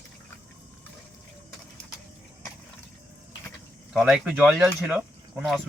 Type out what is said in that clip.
তলায় একটু জল জল ছিল, কোনো অসুবিধা।